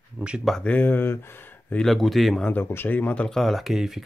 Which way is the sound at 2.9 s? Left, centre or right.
Left.